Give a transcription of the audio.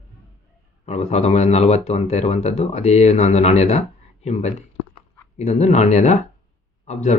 ನೋಡ್ಬೋದು, 1940 ಅಂತ ಇರುವಂಥದ್ದು. ಅದೇ ಒಂದು ನಾಣ್ಯದ ಹಿಂಬದಿ. ಇದೊಂದು ನಾಣ್ಯದ ಅಬ್ಸರ್ವ್.